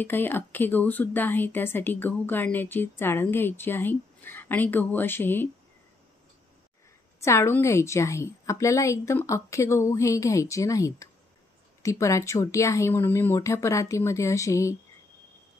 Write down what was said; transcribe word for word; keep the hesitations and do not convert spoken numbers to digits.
काही अख्खे गहू सुद्धा आहे, त्यासाठी गहू गाळण्याची चाळण घ्यायची आहे आणि गहू असे चाळून घ्यायचे आहे. आपल्याला एकदम अख्खे गहू हे घ्यायचे नाहीत. ती परात छोटी आहे म्हणून मी मोठ्या परातीमध्ये असे.